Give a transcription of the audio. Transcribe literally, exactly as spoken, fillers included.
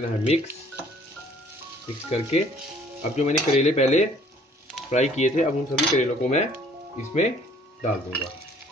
है mix. Mix करके अब जो मैंने करेले पहले फ्राई किए थे, अब उन सभी करेलों को मैं इसमें डाल दूंगा।